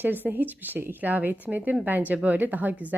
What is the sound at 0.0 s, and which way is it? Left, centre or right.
A woman's voice, right.